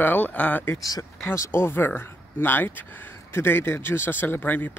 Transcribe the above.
Well, it's Passover night. Today the Jews are celebrating.